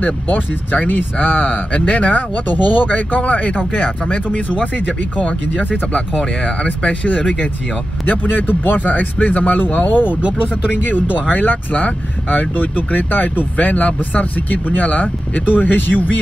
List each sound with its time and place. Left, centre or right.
0.0 s speech: left
1.7 s speech: left
2.0 s speech: left